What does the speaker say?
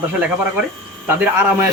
মাদ্রাসায় লেখাপড়া করে, তাদের আরামায়েশ।